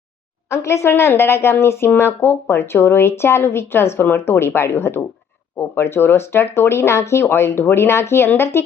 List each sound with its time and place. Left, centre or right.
0.5 s a woman's voice: left